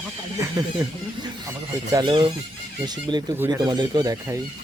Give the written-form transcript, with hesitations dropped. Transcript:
তো চলো রসিকবিল একটু ঘুরি, তোমাদেরকেও দেখাই।